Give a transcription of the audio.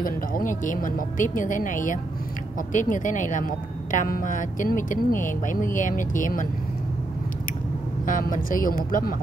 Mình đổ nha chị em mình, một tiếp như thế này, một tiếp như thế này là 199.000 70g nha chị em mình. Mình sử dụng một lớp mẫu.